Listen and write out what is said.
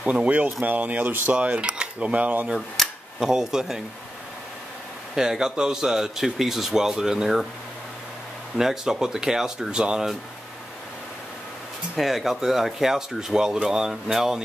When the wheels mount on the other side, it'll mount on there the whole thing. Yeah, I got those two pieces welded in there. Next, I'll put the casters on it. Yeah, I got the casters welded on. Now on